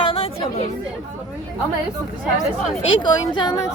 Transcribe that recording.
Açalım. Ama hepsi dışarıda. İlk oyuncağını.